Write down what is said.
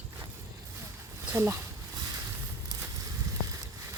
चला.